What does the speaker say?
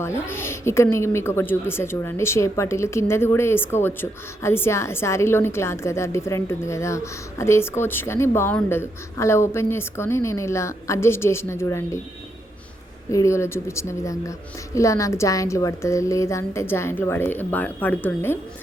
ఇక్కడ నేను మీకు ఒకటి చూపిస్తా చూడండి. షేప్ పట్టీలు కిందది కూడా వేసుకోవచ్చు. అది శారీలోని క్లాత్ కదా, డిఫరెంట్ ఉంది కదా, అది వేసుకోవచ్చు కానీ బాగుండదు. అలా ఓపెన్ చేసుకొని నేను ఇలా అడ్జస్ట్ చేసిన చూడండి వీడియోలో చూపించిన విధంగా. ఇలా నాకు జాయింట్లు పడుతుంది, లేదంటే జాయింట్లు పడుతుండే.